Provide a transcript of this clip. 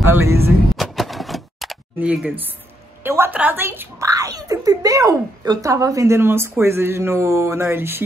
A laser. Negas. Eu atrasei demais, entendeu? Eu tava vendendo umas coisas na OLX.